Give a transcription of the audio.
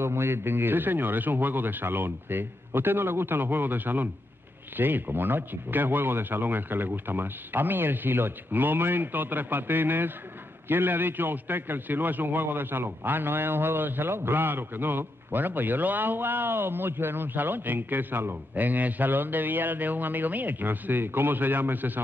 Muy distinguido. Sí, señor, es un juego de salón. Sí. ¿A usted no le gustan los juegos de salón? Sí, como no, chico. ¿Qué juego de salón es que le gusta más? A mí el siló, chico. Momento, Tres Patines. ¿Quién le ha dicho a usted que el siló es un juego de salón? Ah, ¿no es un juego de salón? Claro que no. Bueno, pues yo lo he jugado mucho en un salón, chico. ¿En qué salón? En el salón de billar de un amigo mío, chico. Ah, sí. ¿Cómo se llama ese salón?